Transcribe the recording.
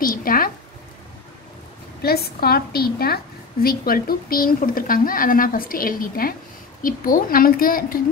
Theta plus cot theta is equal to பின்னு கொடுத்துருக்காங்க. அதை நான் ஃபஸ்ட்டு எழுதிட்டேன். இப்போது நம்மளுக்கு.